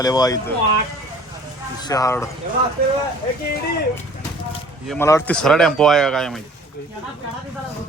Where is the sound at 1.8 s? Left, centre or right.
Centre.